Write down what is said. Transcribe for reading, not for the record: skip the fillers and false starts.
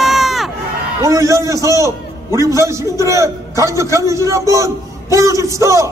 오늘 이 자리에서 우리 부산 시민들의 강력한 의지를 한번 보여줍시다.